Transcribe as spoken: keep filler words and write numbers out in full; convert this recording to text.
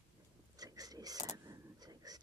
sixty-seven, sixty.